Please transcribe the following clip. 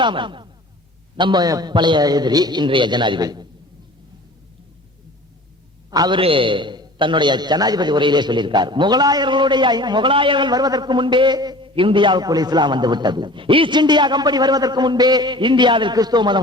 நம்ம பழைய எதிரி, இன்றைய ஜனாதிபதி, அவரு தன்னுடைய ஜனாதிபதி உரையிலே சொல்லியிருக்கார், முகலாயர்கள் வருவதற்கு முன்பே இந்தியாவுக்குள் இஸ்லாம் வந்து விட்டது. East India company வருவதற்கு முன்பே இந்தியாவில் கிறிஸ்துவ மதம்.